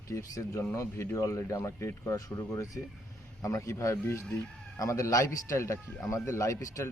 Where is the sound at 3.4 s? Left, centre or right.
Left.